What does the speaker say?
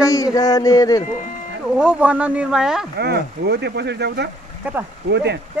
हो भन निर्माया। हो त्यहाँ पछाडि जाऊ त। कता? हो त्यहाँ।